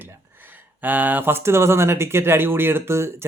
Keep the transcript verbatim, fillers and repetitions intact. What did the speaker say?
First ദിവസം തന്നെ ticket അടികൂടി എടുത്ത്.